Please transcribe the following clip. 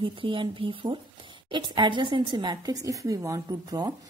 V3 and V4. Its adjacency matrix, if we want to draw,